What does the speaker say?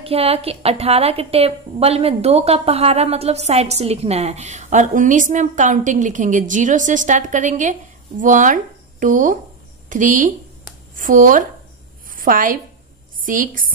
देखिएगा कि 18 के टेबल में 2 का पहाड़ा मतलब साइड से लिखना है और 19 में हम काउंटिंग लिखेंगे। 0 से स्टार्ट करेंगे, 1 2 3 4 5 6।